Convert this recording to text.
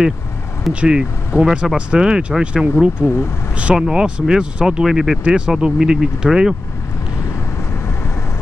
A gente conversa bastante, a gente tem um grupo só nosso mesmo, só do MBT, só do Mini Big Trail.